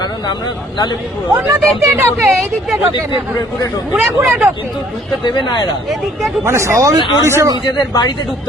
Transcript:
কারণ আমরা নালে অন্য দিক দিয়ে ঢোকে, এই দিক দিয়ে ঢোকে না। ঘুরে ঘুরে ঢোকে, ঘুরে ঘুরে ঢোকে। কিন্তু ঢুকতে দেবে না এরা। এদিক দিয়ে ঢুকতে মানে স্বাভাবিক পরিষেবা। আমরা নিজেদের বাড়িতে ঢুকতে।